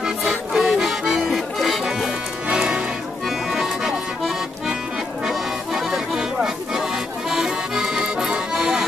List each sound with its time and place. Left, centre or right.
0.0 s accordion: centre
2.4 s music: centre
3.3 s accordion: centre
5.2 s music: centre
8.5 s accordion: centre